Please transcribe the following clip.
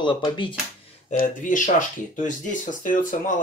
Побить две шашки. То есть здесь остается мало.